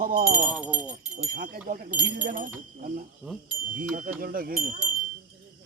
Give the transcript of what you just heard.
ওই শাঁখের জলটা একটু ভিজে দেন না, ঘি। জলটা ঘি।